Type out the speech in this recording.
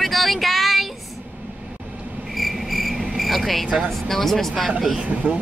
We're going, guys! Okay, no one's responding.